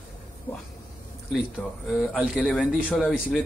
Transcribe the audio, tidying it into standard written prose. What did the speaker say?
Bueno, listo. Al que le vendí yo la bicicleta.